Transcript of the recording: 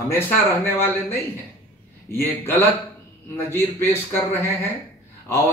हमेशा रहने वाले नहीं हैं। ये गलत नजीर पेश कर रहे हैं। और।